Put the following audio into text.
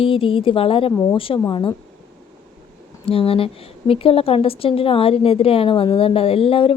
ഈ രീതി വളരെ മോശമാണ്. അങ്ങനെ മിക്കുള്ള കണ്ടസ്റ്റൻറ്റിനും ആര്യനെതിരെയാണ് വന്നത്. എല്ലാവരും.